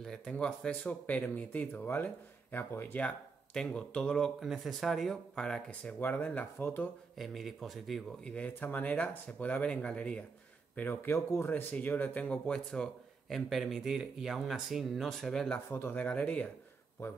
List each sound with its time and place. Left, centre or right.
0.0 s speech: centre; by 3.0 s left
3.5 s speech: centre
4.4 s speech: centre
5.7 s speech: left
7.2 s speech: centre
8.2 s speech: centre
8.5 s speech: left
10.8 s speech: left
11.4 s speech: left; by 15.4 s centre
15.7 s speech: left
16.0 s speech: centre